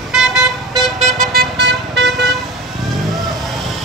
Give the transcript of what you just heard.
(no speech)